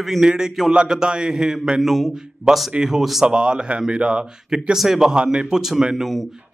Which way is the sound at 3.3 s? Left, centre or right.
Right.